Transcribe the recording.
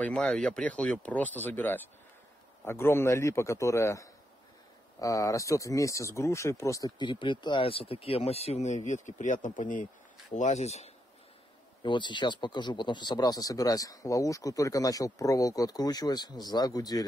Поймаю, я приехал ее просто забирать. Огромная липа, которая растет вместе с грушей, просто переплетаются такие массивные ветки, приятно по ней лазить. И вот сейчас покажу, потому что собрался собирать ловушку, только начал проволоку откручивать, загудели.